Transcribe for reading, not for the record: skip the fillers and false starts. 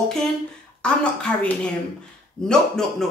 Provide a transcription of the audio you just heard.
Walking, I'm not carrying him. Nope, nope, nope.